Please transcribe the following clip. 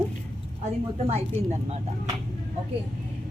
అది మొత్తం అయిపోయింది అనమాట. ఓకే.